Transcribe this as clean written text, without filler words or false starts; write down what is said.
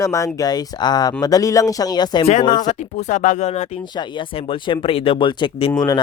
Naman guys, madali lang siyang i-assemble. So yan mga katimpusa, bago natin siya i-assemble, syempre i-double check din muna.